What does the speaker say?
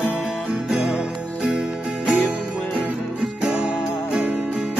Even when the sky.